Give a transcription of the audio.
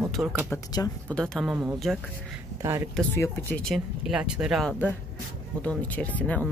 Motoru kapatacağım. Bu da tamam olacak. Tarık da su yapıcı için ilaçları aldı. Bu da onun içerisine.